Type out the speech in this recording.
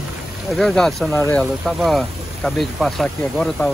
É verdade, Sanarello, acabei de passar aqui agora, eu estava